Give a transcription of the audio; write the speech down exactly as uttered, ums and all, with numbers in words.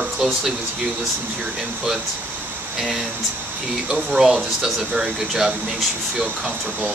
Closely with you, listen to your input, and he overall just does a very good job. He makes you feel comfortable.